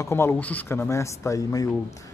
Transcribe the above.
Ovako malo ušuškana mesta, imaju.